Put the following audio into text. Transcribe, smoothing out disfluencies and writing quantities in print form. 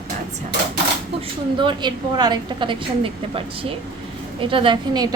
আচ্ছা, খুব সুন্দর। এরপর আরেকটা কালেকশন দেখতে পাচ্ছি। এটা দেখেন, এটা।